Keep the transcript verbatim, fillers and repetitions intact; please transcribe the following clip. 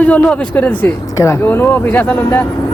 অন্য অফিস করে দিছে। কেরা? আগে অন্য অফিস আসলে না।